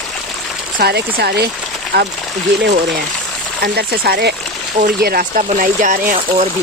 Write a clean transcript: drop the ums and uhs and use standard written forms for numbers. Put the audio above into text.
सारे के सारे अब गीले हो रहे हैं अंदर से सारे, और ये रास्ता बनाई जा रहे हैं और भी।